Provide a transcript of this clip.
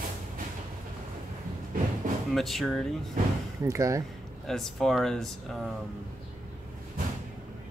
Maturity. Okay. As far as